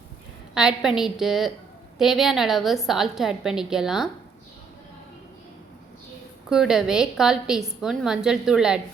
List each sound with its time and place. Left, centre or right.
0.5 s a woman's voice: centre
6.5 s a woman's voice: centre